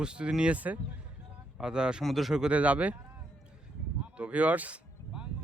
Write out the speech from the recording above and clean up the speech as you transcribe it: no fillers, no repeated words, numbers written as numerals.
প্রস্তুতি নিয়েছে, অর্থাৎ সমুদ্র সৈকতে যাবে। তো ভিউয়ার্স।